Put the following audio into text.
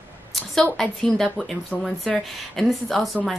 So I teamed up with Influenster, and this is also my